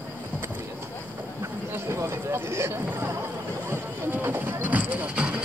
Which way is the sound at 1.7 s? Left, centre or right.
Right.